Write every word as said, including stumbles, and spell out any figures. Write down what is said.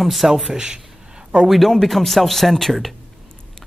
Selfish, or we don't become self-centered.